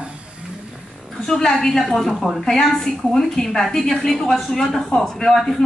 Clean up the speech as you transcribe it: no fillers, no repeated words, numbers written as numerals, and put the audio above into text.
חשוב להגיד לפרוטוקול, קיים סיכון כי אם בעתיד יחליטו רשויות החוק ואו התכנון